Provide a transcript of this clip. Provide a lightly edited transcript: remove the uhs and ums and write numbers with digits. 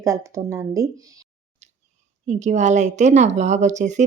కలుపుతున్నా అండి. ఇంక ఇవాళ అయితే నా వ్లాగ్ వచ్చేసి.